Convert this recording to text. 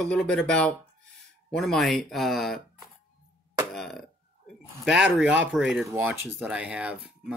A little bit about one of my battery operated watches that I have.